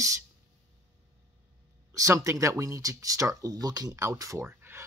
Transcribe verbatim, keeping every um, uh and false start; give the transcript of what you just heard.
Something that we need to start looking out for.